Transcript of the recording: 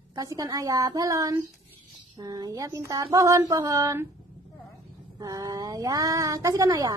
Kasihkan ayah balon. Nah, ya pintar. Pohon, pohon. Nah, ya, kasihkan ayah.